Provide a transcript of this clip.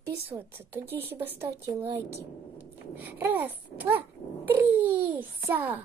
Підписуватися, тоді хіба ставте лайки. Раз, два, три, все.